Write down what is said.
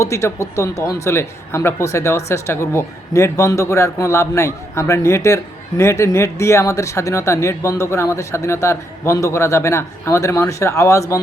প্রতিটা প্রত্যন্ত অঞ্চলে আমরা পৌঁছে দেওয়ার চেষ্টা করব। নেট বন্ধ করে আর কোনো লাভ নাই। আমরা নেট দিয়ে আমাদের স্বাধীনতা, নেট বন্ধ করে আমাদের স্বাধীনতা আর বন্ধ করা যাবে না। আমাদের মানুষের আওয়াজ বন্ধ।